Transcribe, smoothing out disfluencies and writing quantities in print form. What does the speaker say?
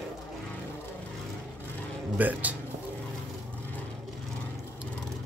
Bet.